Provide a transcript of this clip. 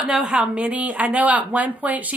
Know how many. I know at one point she